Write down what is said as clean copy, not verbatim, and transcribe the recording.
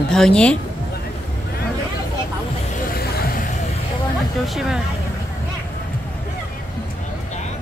Thơ nhé. 조심해.